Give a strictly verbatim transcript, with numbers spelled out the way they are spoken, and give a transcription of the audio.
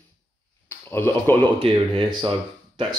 I've got a lot of gear in here, so that's